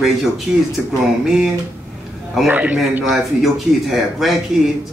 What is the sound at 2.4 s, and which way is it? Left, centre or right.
Speech, centre.